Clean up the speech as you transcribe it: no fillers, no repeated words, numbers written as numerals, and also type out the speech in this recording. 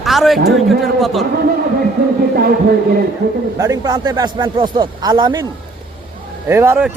আরো একটি উইকেটের পতন। ব্যাটিং প্রান্তে ব্যাটসম্যান প্রস্তুত আলামিন, এবারও একটি।